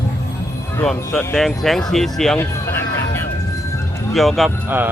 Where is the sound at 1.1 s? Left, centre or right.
Left.